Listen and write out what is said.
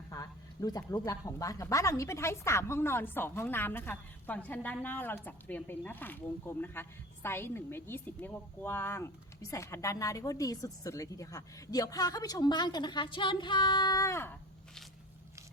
นะคะดูจากรูปลักษณ์ของบ้านค่ะ บ้านหลังนี้เป็น type 3ห้องนอน 2 ห้องน้ำนะคะ ฟังก์ชันด้านหน้าเราจัดเตรียมเป็นหน้าต่างวงกลมนะคะ ไซส์1เมตร20 เรียกว่ากว้าง วิสัยทัศน์ด้านหน้าเรียกว่าดีสุดๆเลยทีเดียวค่ะ เดี๋ยวพาเข้าไปชมบ้านกันนะคะ เชิญค่ะ